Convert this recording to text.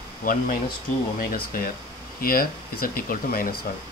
1 minus 2 omega square. Here z equal to minus 1.